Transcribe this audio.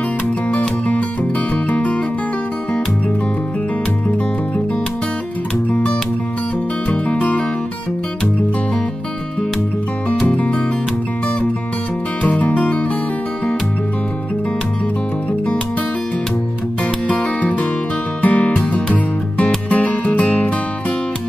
(no speech)